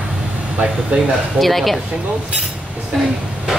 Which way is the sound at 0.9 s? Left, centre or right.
Right.